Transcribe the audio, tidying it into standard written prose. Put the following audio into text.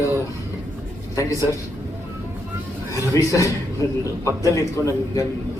Thank you sir. Ravi sir, ಪಕ್ಕದಲ್ಲಿ ನಿಂತ್ಕೊಂಡು ನನಗೆ.